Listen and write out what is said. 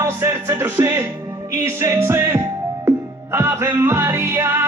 Serce drży i życzy Ave Maria.